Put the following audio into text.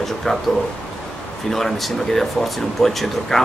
Ha giocato finora, mi sembra che rafforzino un po' il centrocampo.